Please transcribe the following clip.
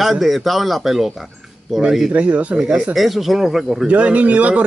Estaba en la pelota. Por ahí. 23 y 12 en mi casa. Esos son los recorridos. Yo de niño iba.